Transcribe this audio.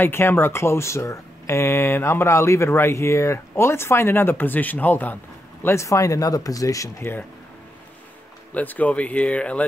Camera closer, and I'm gonna leave it right here. Oh, let's find another position. Hold on. Let's find another position here. Let's go over here and